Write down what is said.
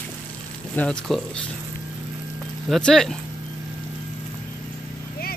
Now it's closed. So that's it.